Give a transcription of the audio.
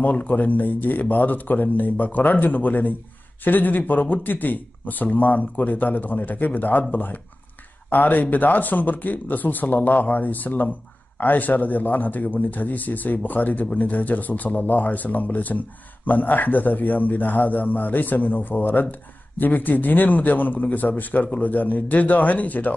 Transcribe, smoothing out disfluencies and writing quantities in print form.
আমল করেন নাই, যে ইবাদত করেন নাই বা করার জন্য বলে নেই, সেটা যদি পরবর্তীতে মুসলমান করে তাহলে তখন এটাকে বেদাত বলা হয়। আর এই বেদাত সম্পর্কে রসুল সাল্লাল্লাহু আলাইহি সাল্লাম আয়েশা রাদিয়াল্লাহু আনহা থেকে বর্ণিত হাদিসে, সেই বুখারীতে বর্ণিত হয়েছে, রসুল সাল্লাল্লাহু আলাইহি সাল্লাম বলেছেন, মান আহদাথা ফি আমরিনা হাযা মা লাইসা মিনহু ফাহুয়া রাদ। যে ব্যক্তি দ্বীনের মধ্যে এমন কোনো কিছু আবিষ্কার করলো যা নির্দেশ দেওয়া হয়নি, সেটা